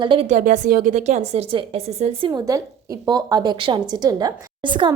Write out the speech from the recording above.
നിങ്ങളുടെ വിദ്യാഭ്യാസ യോഗ്യതയ്ക്ക് അനുസരിച്ച് SSLC മുതൽ ഇപ്പോൾ അപേക്ഷ ക്ഷണിച്ചിട്ടുണ്ട്.